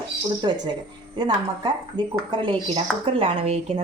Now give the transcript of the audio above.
കുതിർത്ത് വെച്ചത്. ഇത് നമുക്ക് ഇത് കുക്കറിലേക്ക് ഇടാം. കുക്കറിലാണ് വേവിക്കുന്നത്.